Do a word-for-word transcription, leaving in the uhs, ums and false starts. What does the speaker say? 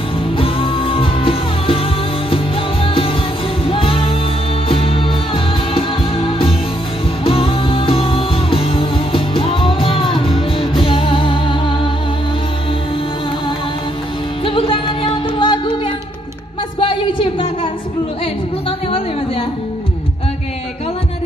Tepuk tangannya untuk lagu yang Mas Bayu ciptakan sepuluh eh sepuluh tahun yang lalu ya Mas ya. Oke, Kaulah Nada.